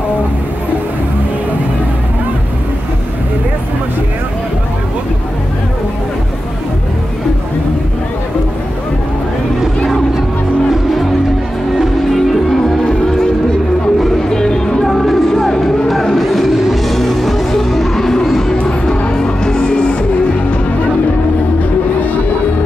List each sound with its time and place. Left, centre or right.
11.8 s music: centre
12.6 s music: centre
14.3 s music: centre
14.9 s music: centre; by 19.7 s left